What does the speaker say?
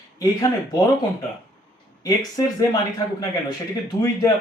এইখানে বড় কোনটা? এক্স এর যে মানই থাকুক না কেন সেটিকে 2 দেওয়া।